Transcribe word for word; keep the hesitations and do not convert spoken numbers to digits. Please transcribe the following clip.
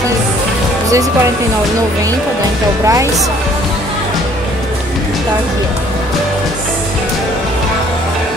duzentos e quarenta e nove reais e noventa centavos da Intelbras. Tá aqui, ó.